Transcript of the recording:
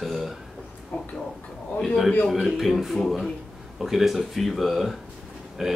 Okay. Oh, you'll It's very, be okay, very you'll be painful. Okay. Okay, there's a fever.